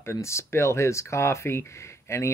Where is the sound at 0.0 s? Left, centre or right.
Left.